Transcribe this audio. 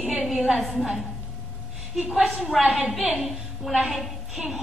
Hit me last night. He questioned where I had been when I had came home.